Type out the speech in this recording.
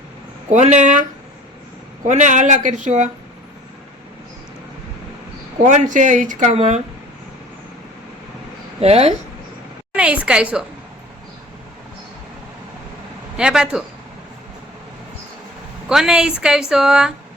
કોને કોને આલા કરશો? કોણ છે હિંચકામાં? હે? કોને હિસકાઈશો? હે પાથુ, કોને હિસકાઈશો?